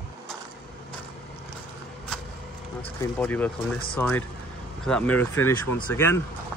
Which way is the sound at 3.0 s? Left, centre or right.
Centre.